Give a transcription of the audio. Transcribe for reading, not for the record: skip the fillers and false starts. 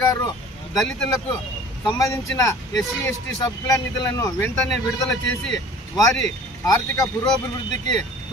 గారు దళితులకు సంబంధించిన SC ST sub plan నిధులను వెంటనే విడుదల చేసి వారి ఆర్థిక పురోభివృద్ధికి.